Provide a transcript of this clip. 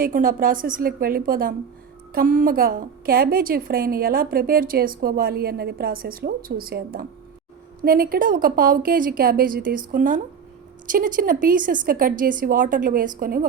చేయకుండా ప్రాసెస్లోకి వెళ్ళిపోదాం. కమ్మగా క్యాబేజీ ఫ్రైని ఎలా ప్రిపేర్ చేసుకోవాలి అన్నది ప్రాసెస్లో చూసేద్దాం. నేను ఇక్కడ ఒక పావు కేజీ క్యాబేజీ తీసుకున్నాను. చిన్న చిన్న పీసెస్గా కట్ చేసి వాటర్లో వేసుకొని.